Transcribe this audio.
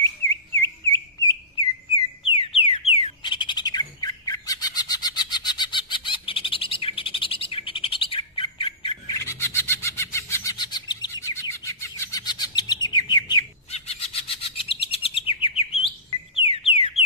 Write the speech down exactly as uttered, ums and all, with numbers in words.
(no speech)